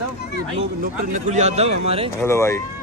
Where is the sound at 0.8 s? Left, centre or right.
Centre.